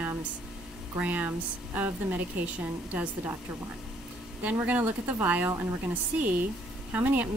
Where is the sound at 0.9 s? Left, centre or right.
Right.